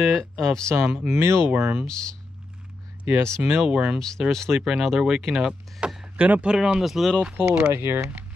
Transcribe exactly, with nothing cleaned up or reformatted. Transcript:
Of some mealworms. Yes, mealworms. They're asleep right now. They're waking up. Gonna put it on this little pole right here.